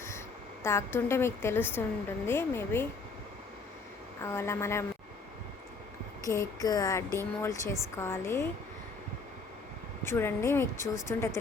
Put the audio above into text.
తాకుతుంటే మీకు తెలుస్తుంటుంది మేబీ. అలా మనం కేక్ డిమోల్డ్ చేసుకోవాలి. చూడండి, మీకు చూస్తుంటే.